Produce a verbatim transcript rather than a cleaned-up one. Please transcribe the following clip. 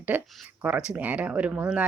കുറച്ച് നേരം ഒരു മൂന്ന് നാല്.